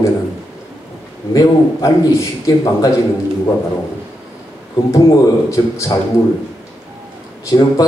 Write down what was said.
보면은 매우 빨리 쉽게 망가지는 이유가 바로 금붕어적 삶을 진흙.